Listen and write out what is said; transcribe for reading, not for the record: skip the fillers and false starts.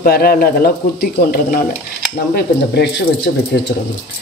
பெறால் அதெல்லாம் குத்திக்கொன்றதுனால நம்ம இப்போ இந்த ப்ரெஷ்ஷு வச்சு இப்படி தேய்ச்சிடணும்.